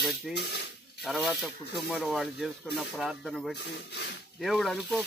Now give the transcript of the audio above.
బట్టి, తర్వాత కుటుంబంలో వాళ్ళు చేసుకున్న ప్రార్థన బట్టి దేవుడు అనుకో.